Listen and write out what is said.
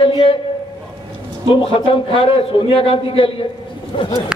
लिए, तुम कसम खा रहे सोनिया गांधी के लिए।